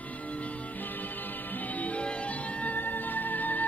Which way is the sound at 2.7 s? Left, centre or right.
Left.